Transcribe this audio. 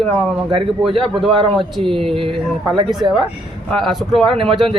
గరిక పూజ, బుధవారం వచ్చి పల్లకి సేవ, శుక్రవారం నిమజ్జనం.